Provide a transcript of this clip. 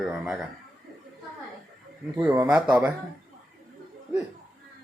ยกับมาม่ากัน คุยกับมาม่าต่อไป ดิ